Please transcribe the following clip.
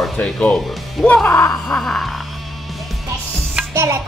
Take over.